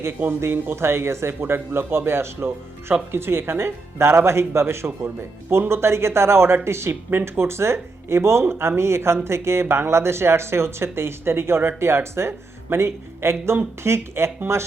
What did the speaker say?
কোন দিন কোথায় গেছে, প্রোডাক্টগুলো কবে আসলো, সব কিছু এখানে ধারাবাহিকভাবে শো করবে। 15 তারিখে তারা অর্ডারটি শিপমেন্ট করছে এবং আমি এখান থেকে বাংলাদেশে আসছে হচ্ছে 23 তারিখে অর্ডারটি আসছে, মানে একদম ঠিক এক মাস।